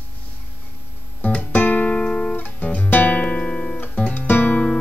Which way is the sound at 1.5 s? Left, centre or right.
Left.